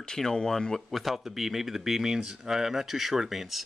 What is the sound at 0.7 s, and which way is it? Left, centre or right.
Speech, centre.